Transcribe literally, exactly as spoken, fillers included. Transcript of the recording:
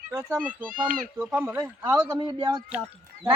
તો તમે સોફામાં સોફામાં હવે આવો તમે બે ચા.